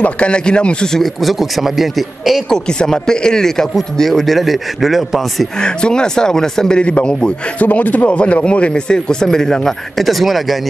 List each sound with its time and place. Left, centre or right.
0.0 s a man's voice: left
0.9 s a man's voice: centre
2.5 s a man's voice: centre
5.6 s speech: centre
6.8 s a man's voice: left
9.9 s a man's voice: centre